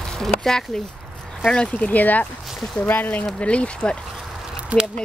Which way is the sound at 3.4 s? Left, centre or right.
Left.